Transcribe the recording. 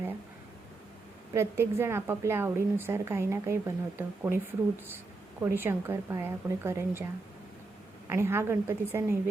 प्रत्येकजण आपापल्या आवडीनुसार काही ना काही बनवतं. कोणी फ्रूट्स, कोणी शंकरपाळ्या, कोणी करंजा. आणि हा गणपतीचा नैवेद्य.